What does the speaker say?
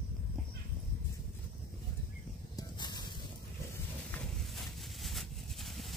(no speech)